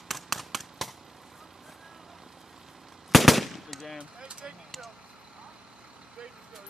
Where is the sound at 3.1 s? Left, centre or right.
Centre.